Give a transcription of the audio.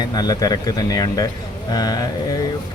നല്ല തിരക്ക് തന്നെയുണ്ട്.